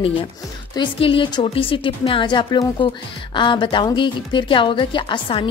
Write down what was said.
नहीं है। तो इसके लिए छोटी सी टिप मैं आज आप लोगों को बताऊंगी। फिर क्या होगा कि आसानी।